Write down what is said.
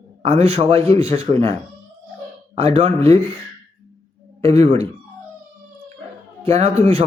আমি সবাইকে বিশ্বাস করি না। I don't believe everybody. কেন তুমি সব